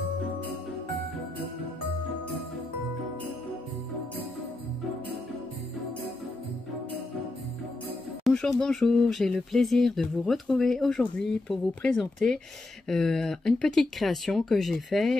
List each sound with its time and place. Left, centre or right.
8.3 s speech: centre
11.0 s speech: centre